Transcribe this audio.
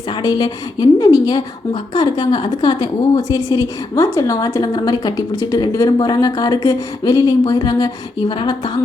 சாடையில் என்ன நீங்கள் உங்கள் அக்கா இருக்காங்க அதுக்காக, ஓ சரி சரி வாச்சல்லாம் வாச்சலங்கிற மாதிரி கட்டி பிடிச்சிட்டு ரெண்டு பேரும் போகிறாங்க காருக்கு. வெளியிலையும் போயிடுறாங்க. இவரால் தாங்க.